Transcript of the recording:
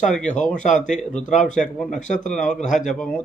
హోమశాంతి, రుద్రాభిషేకము, నక్షత్ర నవగ్రహ జపము,